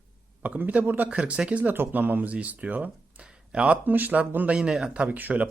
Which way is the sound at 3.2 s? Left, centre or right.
Right.